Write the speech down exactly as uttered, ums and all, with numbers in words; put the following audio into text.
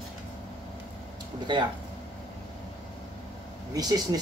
Hindi kaya. Misis ni.